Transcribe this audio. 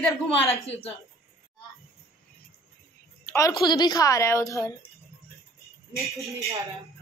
इधर घुमा रखी हूँ तो। और खुद भी खा रहा है उधर। मैं खुद नहीं खा रहा।